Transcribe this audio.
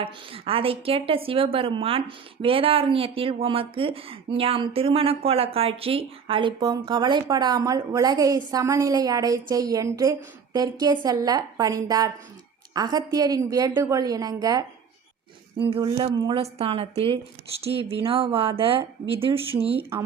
அதை கேட்ட சிவபெருமான், வேதாரண்யத்தில் உமக்கு யாம் திருமணக்கோல காட்சி அளிப்போம், கவலைப்படாமல் உலகை சமநிலை அடையச் செய் என்று தெற்கே செல்ல பணிந்தார். அகத்தியரின் வேண்டுகோள் இணங்க இங்குள்ள மூலஸ்தானத்தில் ஸ்ரீ வினோவாத விதுஷ்ணி.